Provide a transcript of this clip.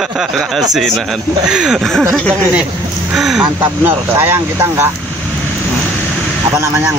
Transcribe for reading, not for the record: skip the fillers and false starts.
Kasinan. Ini mantap bener. Sayang kita nggak apa namanya.